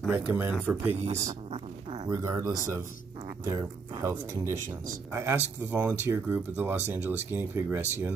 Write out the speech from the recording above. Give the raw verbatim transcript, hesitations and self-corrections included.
Recommend for piggies, regardless of their health conditions. I asked the volunteer group at the Los Angeles Guinea Pig Rescue, and